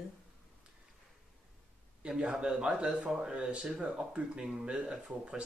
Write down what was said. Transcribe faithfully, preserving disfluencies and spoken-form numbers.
Jamen, jeg har været meget glad for øh, selve opbygningen med at få.